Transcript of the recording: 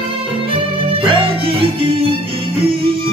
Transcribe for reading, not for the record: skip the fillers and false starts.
Gbéjìgì.